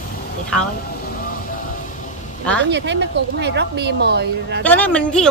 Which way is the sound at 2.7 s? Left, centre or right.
Right.